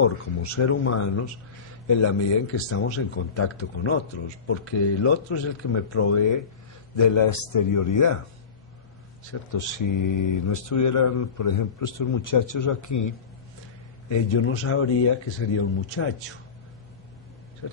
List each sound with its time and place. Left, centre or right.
0.4 s speech: left
9.5 s speech: left
14.0 s speech: left